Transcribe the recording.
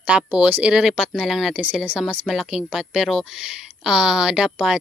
Tapos, ire-repot na lang natin sila sa mas malaking pot. Pero, dapat